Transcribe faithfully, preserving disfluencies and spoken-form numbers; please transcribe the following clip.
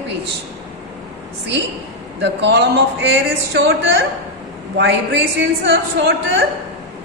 Pitch. See, the column of air is shorter, vibrations are shorter.